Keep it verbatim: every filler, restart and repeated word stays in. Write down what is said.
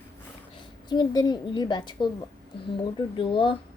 친구들은 일을 마치고 모두 누워.